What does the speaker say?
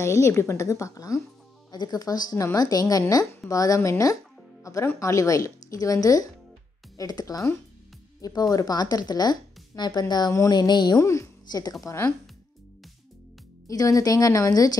Oil எப்படி பண்ணுறது பார்க்கலாம். அதுக்கு ஃபர்ஸ்ட் நம்ம தேங்காய் எண்ணெய், பாதாம் எண்ணெய், அப்புறம் ஆலிவ் ஆயில் இது வந்து எடுத்துக்கலாம். இப்போ ஒரு பாத்திரத்தில் நான் இப்போ இந்த 3 எண்ணெயையும் சேர்த்துக்க போகிறேன். இது வந்து தேங்காய் எண்ணெய் வந்து